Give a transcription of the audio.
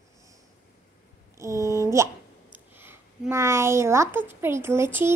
And yeah, my laptop's pretty glitchy.